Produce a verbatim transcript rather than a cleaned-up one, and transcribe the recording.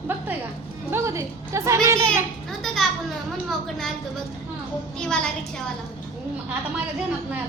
बघतोय का? बघू दे कसं आहे माहिती आहे का? नव्हतं का आपण मनमावकडनं आलतो बघ, हा. ती वाला रिक्षावाला होता. हम्म, आता माझ्या ध्यानात नाही.